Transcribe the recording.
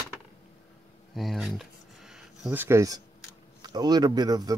And this guy's a little bit of the